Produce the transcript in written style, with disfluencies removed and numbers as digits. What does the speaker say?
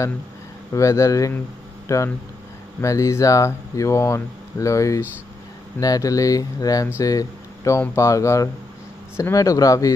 Wetherington, Melissa Yvonne Lewis, Natalie Ramsey, Tom Parker. Cinematography.